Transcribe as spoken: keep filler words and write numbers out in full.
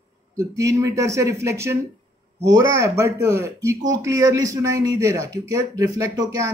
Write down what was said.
तो तीन मीटर से रिफ्लेक्शन हो रहा है but eco clearly सुनाई नहीं दे रहा क्योंकि रिफ्लेक्ट होके।